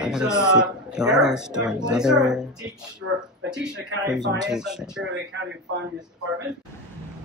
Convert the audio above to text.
I gotta sit. Y'all, I gotta do another I teach in accounting and finance. I'm the chair of the accounting and finance department.